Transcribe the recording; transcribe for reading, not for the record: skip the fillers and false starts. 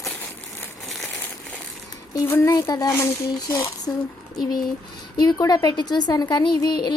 ఇవి ఉన్నాయి కదా మనకి షేప్స్, ఇవి కూడా పెట్టి చూసాను, కానీ ఇవి.